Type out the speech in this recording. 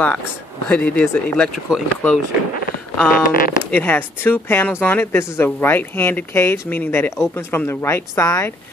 Box, but it is an electrical enclosure. It has two panels on it. This is a right-handed cage, meaning that it opens from the right side.